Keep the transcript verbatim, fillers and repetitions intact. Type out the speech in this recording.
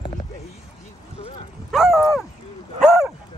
He, he's correct.